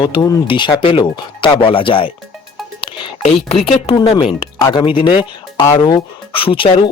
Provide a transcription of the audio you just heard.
নতুন দিশা পেল তা বলা যায়। এই ক্রিকেট টুর্নামেন্ট আগামী দিনে আরও সুচারু।